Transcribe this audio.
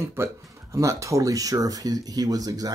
But I'm not totally sure if he was exactly.